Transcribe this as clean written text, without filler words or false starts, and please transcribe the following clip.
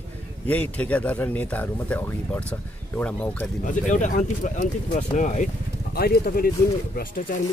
यही ठेकेदार र नेताहरू मात्रै अघि बढ्छ, एउटा मौका दिनु। हजुर, एउटा अन्तिम प्रश्न है, अहिले तपाईँले जुन भ्रष्टाचार।